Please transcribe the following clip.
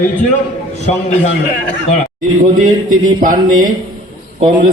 হয়েছিল সংবিধান করা। দীর্ঘদিন তিনি পাননি। কংগ্রেস।